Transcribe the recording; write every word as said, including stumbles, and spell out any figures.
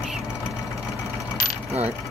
All right.